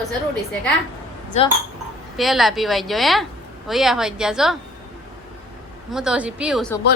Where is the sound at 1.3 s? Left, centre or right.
Centre.